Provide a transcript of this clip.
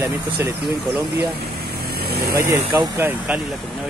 Aislamiento selectivo en Colombia, en el Valle del Cauca, en Cali, la Comuna.